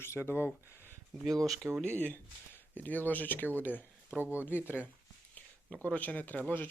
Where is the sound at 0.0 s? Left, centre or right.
Left.